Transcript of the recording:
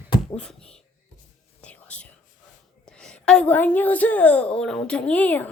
오순이 데리고 왔어요. 아이고, 안녕하세요. 오랑우탄이에요.